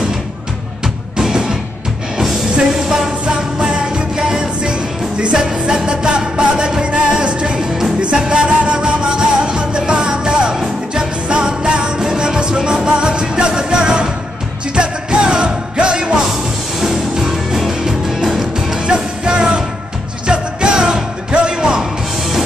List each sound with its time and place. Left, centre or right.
3.3 s music: right
10.5 s music: centre
11.3 s music: right
16.8 s music: centre
18.9 s music: right